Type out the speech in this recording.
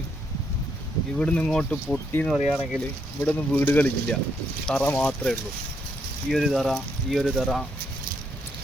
ഇവിടുന്ന് ഇങ്ങോട്ട് പൊട്ടി എന്ന് പറയുകയാണെങ്കിൽ ഇവിടെ ഒന്നും വീടുകളില്ല, തറ മാത്രമേ ഉള്ളൂ. ഈ ഒരു തറ, ഈ ഒരു തറ.